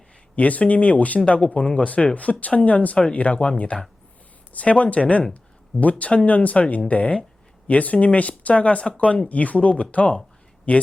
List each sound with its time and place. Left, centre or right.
0.3 s speech: left